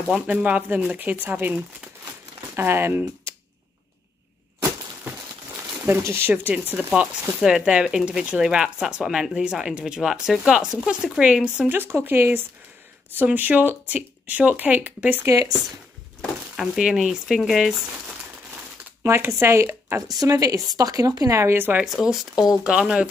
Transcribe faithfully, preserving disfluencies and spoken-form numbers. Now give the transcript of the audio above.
Want them rather than the kids having um, them just shoved into the box because they're, they're individually wrapped. That's what I meant. These aren't individual wrapped. So we've got some custard creams, some just cookies, some short shortcake biscuits and Viennese fingers. Like I say, some of it is stocking up in areas where it's all, all gone over.